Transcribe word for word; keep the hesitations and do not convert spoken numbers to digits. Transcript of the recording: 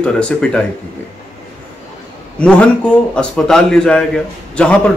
तरह से पिटाई की गई। मोहन को अस्पताल ले जाया गया, जहां पर।